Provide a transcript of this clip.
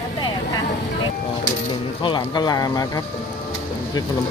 ก็อุดหนุนข้าวหลามกะลามาครับ เป็นขนม